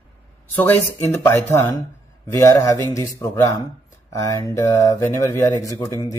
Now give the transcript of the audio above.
So guys, in the Python we are having this program, and whenever we are executing